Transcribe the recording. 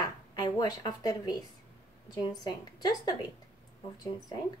I wash after this ginseng, just a bit of ginseng.